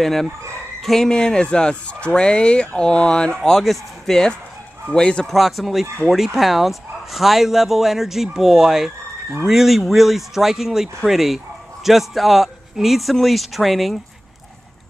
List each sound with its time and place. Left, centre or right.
0.0 s speech: centre
3.4 s speech: centre
5.2 s speech: centre